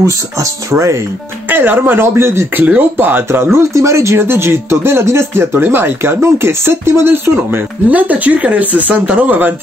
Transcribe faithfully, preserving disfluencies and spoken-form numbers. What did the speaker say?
Astrape. È l'arma nobile di Cleopatra, l'ultima regina d'Egitto della dinastia tolemaica, nonché settima del suo nome. Nata circa nel sessantanove avanti.